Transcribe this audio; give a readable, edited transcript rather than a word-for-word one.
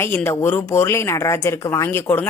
இந்த ஒரு பொருளை நடராஜருக்கு வாங்கி கொடுங்க.